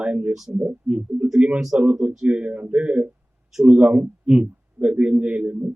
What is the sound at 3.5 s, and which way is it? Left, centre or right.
Speech, centre.